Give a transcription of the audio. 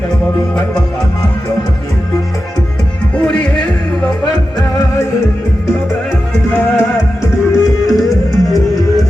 ใจบ่มีไผบ่บาดเดียวนี้ ผู้ที่เห็นลงมาได้ ต้องเป็น